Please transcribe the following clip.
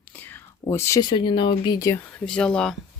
Ось, ще сьогодні на обіді взяла.